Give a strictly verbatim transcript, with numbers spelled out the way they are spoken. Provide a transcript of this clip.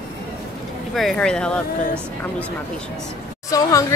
You better hurry the hell up because I'm losing my patience. So hungry.